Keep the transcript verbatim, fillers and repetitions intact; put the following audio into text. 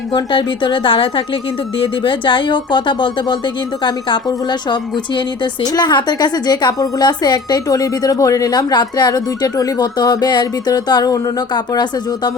এক ঘন্টার ভিতরে দাঁড়ায় থাকলে কিন্তু দিয়ে দিবে। যাই হোক, কথা বলতে বলতে কিন্তু আমি কাপড়গুলো সব গুছিয়ে নিতেছি। আসলে হাতের কাছে যে কাপড়গুলো আছে একটাই টলির ভিতরে ভরে নিলাম। রাত্রে আরো দুইটা টলি ভরতে হবে, এর ভিতরে তো আরো অন্যান্য কাপড় আছে, জুতা।